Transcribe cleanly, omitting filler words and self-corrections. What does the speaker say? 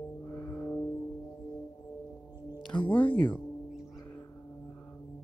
How are you?